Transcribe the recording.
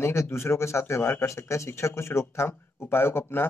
के लिए दूसरों के साथ व्यवहार कर सकता है। शिक्षक कुछ रोकथाम उपायों को अपना।